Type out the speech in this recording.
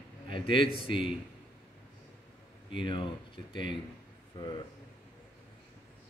I did see, you know, the thing for.